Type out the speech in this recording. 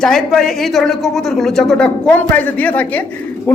জাহেদ ভাই এই ধরনের কবুতরগুলো যতটা কম প্রাইসে দিয়ে থাকে।